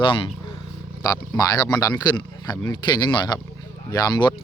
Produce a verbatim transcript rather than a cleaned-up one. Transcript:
ต้อง ตัดหมายครับมันดันขึ้นให้มันเข่งจังหน่อยครับ ยามรถ